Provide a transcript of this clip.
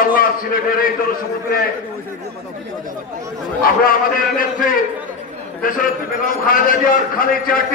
আল্লাহ সিলেটের এই জনসমুদ্রে আমরা আমাদের নেত্রী দেশনেত্রী বেগম খালেদা জিয়ার খালি চেয়ারটি।